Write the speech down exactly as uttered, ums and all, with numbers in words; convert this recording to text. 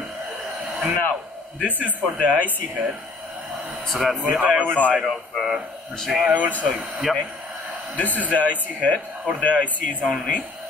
And now, this is for the I C head. So that's the other side of the machine. I will show you. Yep. Okay? This is the I C head for the I Cs only.